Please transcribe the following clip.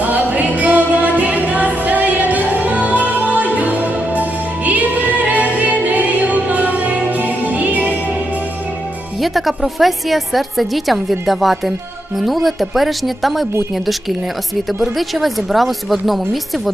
А вихователька стає тут мамою і берегинею маленьких дітей. Є така професія – серце дітям віддавати. Минуле, теперішнє та майбутнє дошкільної освіти Бердичева зібралось в одному місці в